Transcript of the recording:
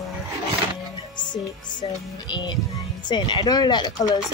5, 6, 7, 8, 9, 10. I don't really like the colors.